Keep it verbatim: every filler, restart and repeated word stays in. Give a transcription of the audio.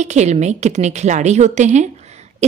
खेल में कितने खिलाड़ी होते हैं?